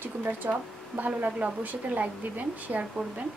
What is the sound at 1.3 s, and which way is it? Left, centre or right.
Speech, right.